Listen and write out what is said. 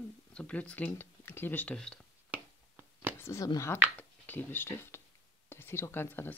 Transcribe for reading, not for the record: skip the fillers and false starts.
So blöd es klingt, ein Klebestift. Das ist ein Hartklebestift. Der sieht doch ganz anders.